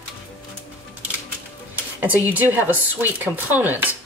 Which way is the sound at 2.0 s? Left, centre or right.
Right.